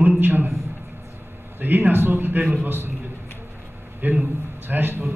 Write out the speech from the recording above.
Мөн чанар. За, энэ асуудал дээр бол бас ингээд энэ цаашд бол.